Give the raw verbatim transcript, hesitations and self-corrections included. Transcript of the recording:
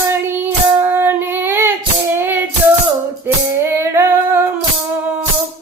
વાણિયાને કેજો તેડ.